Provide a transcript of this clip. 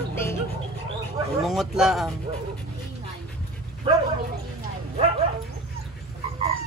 Umungot lang. Ingay. Ingay na ingay.